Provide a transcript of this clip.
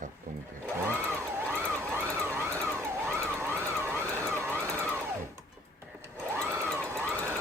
작동되고.